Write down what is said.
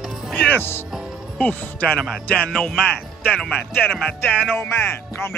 Yes! Oof, dynamite, dynamite, dynamite, dynamite, dynamite. Calm down.